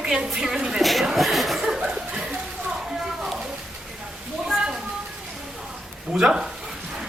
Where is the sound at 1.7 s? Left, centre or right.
Centre.